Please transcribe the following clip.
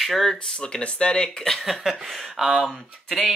Shirts, looking aesthetic. Today